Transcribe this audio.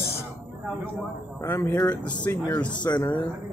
I'm here at the Senior Center.